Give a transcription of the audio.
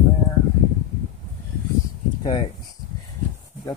There. Okay, got